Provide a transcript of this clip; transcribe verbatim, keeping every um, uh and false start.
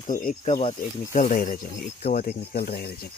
तो एक का बाद एक निकल रहे रहे, एक के बाद एक निकल रहे रहे।